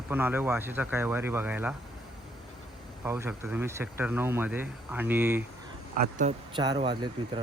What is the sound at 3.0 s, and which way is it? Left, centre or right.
Speech, centre.